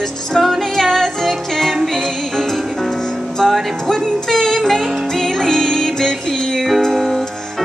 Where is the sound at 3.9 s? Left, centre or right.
Centre.